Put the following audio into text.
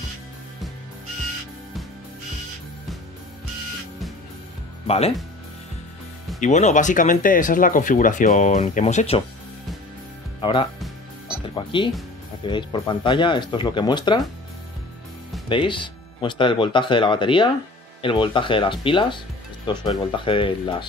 ¿Vale? Y bueno, básicamente esa es la configuración que hemos hecho. Ahora acerco aquí, para que veáis por pantalla, esto es lo que muestra. ¿Veis? Muestra el voltaje de la batería, el voltaje de las pilas, esto es el voltaje de las